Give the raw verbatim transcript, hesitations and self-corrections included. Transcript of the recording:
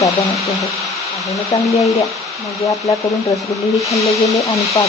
बनवते आहे. आहे ना चांगली आयडिया? म्हणजे आपल्याकडून रसगुल्लेही खाल्ले गेले आणि.